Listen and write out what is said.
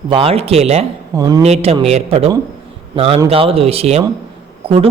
வாழ்க்கையில் முன்னேற்றம் ஏற்படும். நான்காவது விஷயம்,